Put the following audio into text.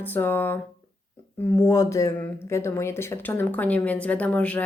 Bardzo młodym, wiadomo, niedoświadczonym koniem, więc wiadomo, że